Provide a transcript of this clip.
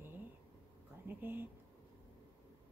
Grønneke.